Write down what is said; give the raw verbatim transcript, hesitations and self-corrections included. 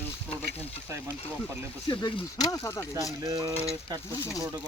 Product ह्यांचं साहेबांचं वापरल्यापासून चांगलं स्टार्टपासून प्रोडक्ट.